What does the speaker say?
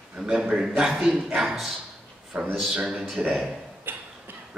Remember nothing else from this sermon today.